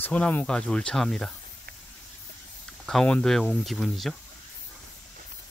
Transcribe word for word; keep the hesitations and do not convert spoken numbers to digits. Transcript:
소나무가 아주 울창합니다. 강원도에 온 기분이죠.